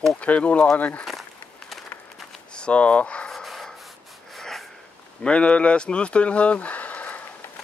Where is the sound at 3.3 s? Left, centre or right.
Centre.